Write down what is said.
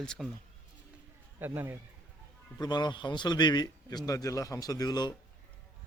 తెలుసుకుందాం. పెద్దనాన్న గారు, ఇప్పుడు మనం హంసలదీవి, కృష్ణా జిల్లా హంసలదీవిలో.